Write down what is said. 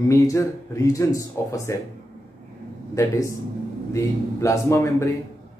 Major regions of a cell, that is the plasma membrane,